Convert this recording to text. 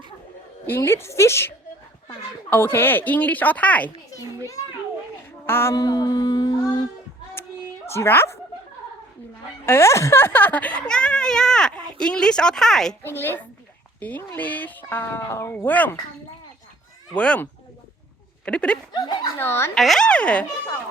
English fish. โอเค English or Thai? Giraffe. เออ ง่ายอ่ะ English or Thai? English. English worm worm กระดึบกระดึบ หนอน เออ.